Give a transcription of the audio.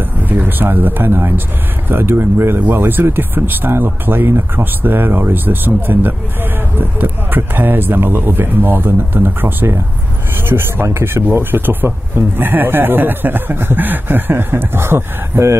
The other side of the Pennines that are doing really well. Is there a different style of playing across there, or is there something that prepares them a little bit more than across here? It's just Lancashire blokes are tougher than Yorkshire blokes.